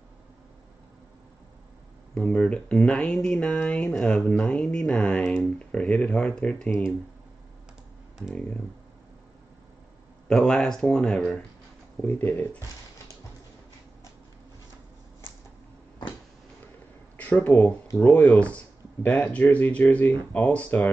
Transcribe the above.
Numbered 99 of 99 for Hit It Hard 13. There you go. The last one ever. We did it. Triple Royals bat jersey, jersey, All-Star.